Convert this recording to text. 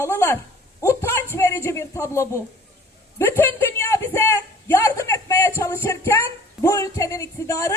Utanç verici bir tablo bu. Bütün dünya bize yardım etmeye çalışırken bu ülkenin iktidarı.